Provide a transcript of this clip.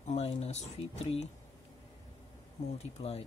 minus V3 multiplied.